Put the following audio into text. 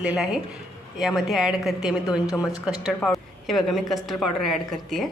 आहे. यामध्ये ॲड करते मी 2 चमच कस्टर्ड पावडर. हे बघा, मी custard powder add करते.